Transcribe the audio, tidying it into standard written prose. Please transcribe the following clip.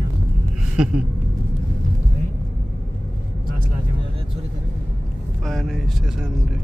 है, आस लाग्यो मलाई। पाएन स्टेसन।